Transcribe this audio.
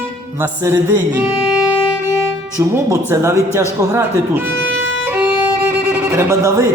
На середині. Чому? Бо це навіть тяжко грати тут. Треба давити.